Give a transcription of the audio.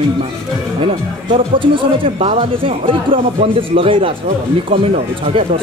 होइन, तर पछिल्लो समय चाहिँ बाबाले चाहिँ हरेक कुरामा बन्देज लगाइरहेछ भन्ने कमेन्टहरू छ क्या।